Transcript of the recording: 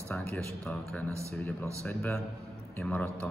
Aztán kiesett a Kren SC ugye Blasz 1-be, én maradtam.